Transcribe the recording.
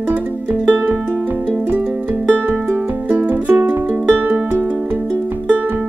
(no speech)